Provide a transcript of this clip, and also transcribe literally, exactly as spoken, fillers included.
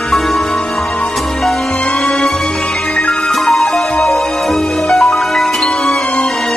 (no speech)